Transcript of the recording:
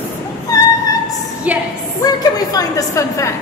What? Yes. Where can we find this fun fact?